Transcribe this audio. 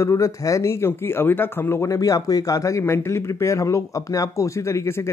ज़रूरत है नहीं, क्योंकि अभी तक हम लोगों ने भी आपको ये कहा था कि मेंटली प्रिपेयर हम लोग अपने आप को उसी तरीके से।